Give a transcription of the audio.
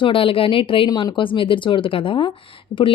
చూడాలి కానీ ట్రైన్ మన కోసం ఎదురు చూడదు కదా. ఇప్పుడు.